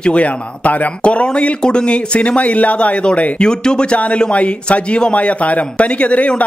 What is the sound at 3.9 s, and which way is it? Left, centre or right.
Speech, left.